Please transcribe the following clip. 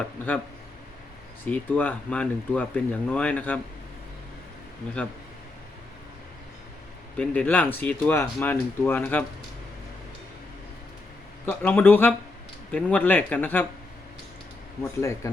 นะครับ 4 ตัวมา 1 ตัวเป็นอย่างน้อยนะครับ นะครับ เป็นเด่นล่าง 4 ตัวมา 1 ตัวนะครับ ก็ลองมาดูครับ เป็นงวดแรกกันนะครับ งวดแรกกัน